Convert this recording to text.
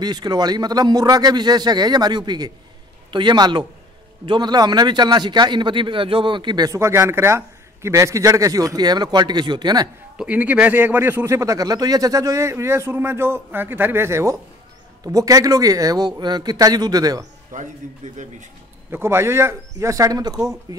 20 kilo वाली, मतलब मुर्रा के विशेषज्ञ है ये हमारी यूपी के। तो ये मान लो जो मतलब हमने भी चलना सीखा इन पति जो की भैंसों का ज्ञान कराया कि भैंस की जड़ कैसी होती है, मतलब क्वालिटी कैसी होती है ना। तो इनकी भैंस एक बार ये शुरू से पता कर ले। तो ये चाचा जो ये शुरू में जो की थारी भैंस है वो, तो वो क्या किलो की है, वो कितना जी दूध दे देगा? ताजी दूध देते हैं 20 किलो। देखो भाइयों, या साइड में देखो।